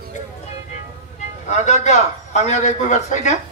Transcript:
আমি আর এই কইবার চাই না।